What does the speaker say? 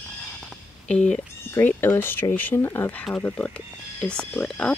A great illustration of how the book is split up.